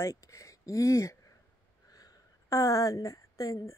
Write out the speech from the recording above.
Like, yeah. And then